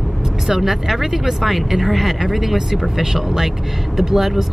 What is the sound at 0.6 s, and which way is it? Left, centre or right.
Speech, centre.